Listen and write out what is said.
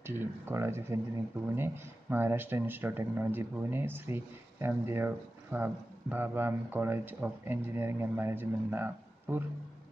College of Engineering, Pune, Maharashtra Institute of Technology, Pune, Shri Ramdev Baba College of Engineering and Management, Nagpur.